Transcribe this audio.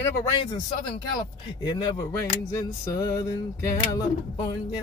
It never rains in Southern California. It never rains in Southern California.